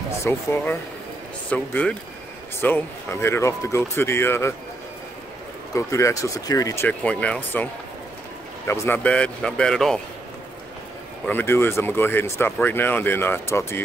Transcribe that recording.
So far, so good. So I'm headed off to go through the actual security checkpoint now. So that was not bad, not bad at all. What I'm gonna do is I'm gonna go ahead and stop right now and then talk to you.